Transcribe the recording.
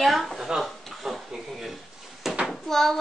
Yeah. Oh, you can get it. Well,